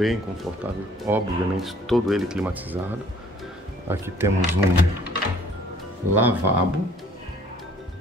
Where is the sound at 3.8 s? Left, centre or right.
Centre.